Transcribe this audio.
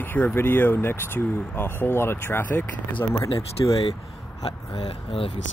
Hear a video next to a whole lot of traffic because I'm right next to a, I don't know if you can